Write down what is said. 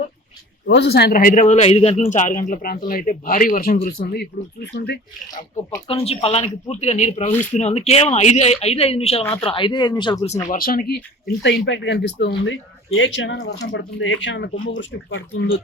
రోజు సాయంత్రం హైదరాబాద్లో 5 గంటల నుంచి 6 గంటల ప్రాంతంలో అయితే భారీ వర్షం కురుస్తుంది. ఇప్పుడు చూసుకుంటే పక్క నుంచి పల్లానికి పూర్తిగా నీరు ప్రవహిస్తూనే ఉంది. కేవలం 5 నిమిషాలు మాత్రం, 5 నిమిషాలు కురిసిన వర్షానికి ఇంత ఇంపాక్ట్ కనిపిస్తూ ఉంది. ఏ క్షణాన్ని వర్షం పడుతుందో, ఏ క్షణాన్ని కుంభవృష్టి పడుతుందో.